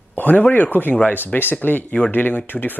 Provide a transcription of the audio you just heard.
Whenever you're cooking rice, basically you are dealing with two different